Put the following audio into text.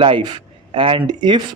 Life, and if